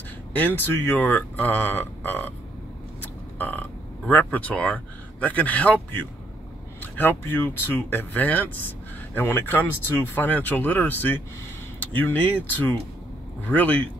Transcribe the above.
into your repertoire that can help you to advance. And when it comes to financial literacy, you need to really